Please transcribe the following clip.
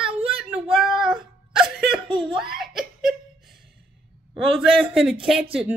What in the world? What? Roseanne finna catch it.